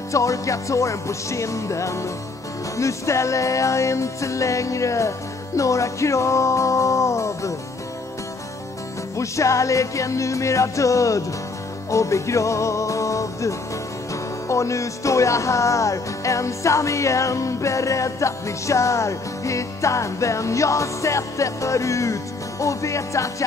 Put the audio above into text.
Torka tåren på kinden. Nu ställer jag inte längre några krav. Vår kärlek är numera död och begravd. Och nu står jag här, ensam igen, beredd att bli kär. Hitta en vän, jag har sett det förut och vet att jag